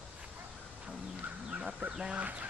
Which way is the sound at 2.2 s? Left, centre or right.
Right.